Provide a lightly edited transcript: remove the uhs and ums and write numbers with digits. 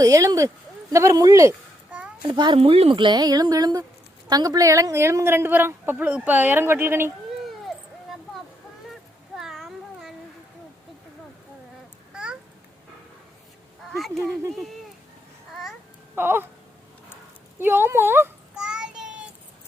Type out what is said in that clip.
எலும்பு இந்த பாரு முள்ளு, அந்த பாரு முள்ளு மக்களே, எலும்பு எலும்பு தங்க பிள்ளை எலும்புங்க ரெண்டு பேரும். பப்புளு இப்போ இறங்கு வட்டலுக்கு நீ. ஓ யோமோ.